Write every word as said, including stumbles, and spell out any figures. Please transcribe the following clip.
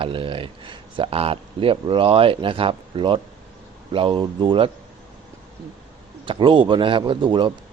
เลย สะอาดเรียบร้อยนะครับรถ เราดูแล้ว จากรูปนะครับ ก็ดูแล้ว